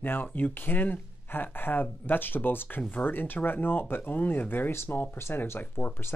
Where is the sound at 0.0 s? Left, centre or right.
Left.